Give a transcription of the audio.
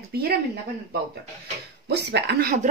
كبيرة من لبن البودر. بصي بقى أنا هضرب.